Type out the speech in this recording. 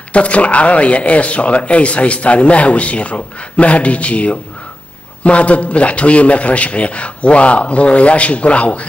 Dadkan cararaya ee socda ee is haystaan maaha wasiiro, maha dhiijiyo, maha dad madaxtooye meel kala shaqeeya, waa mudanayaashii golaha.